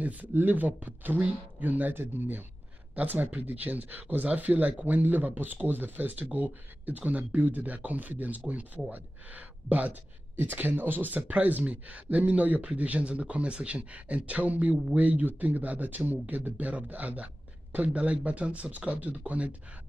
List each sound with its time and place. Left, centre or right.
0.0 s speech: right